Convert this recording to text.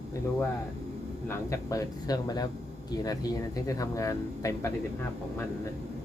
ไม่รู้ว่าหลังจากเปิดเครื่องมาแล้วกี่นาทีนะถึงจะทำงานเต็มประสิทธิภาพของมันนะ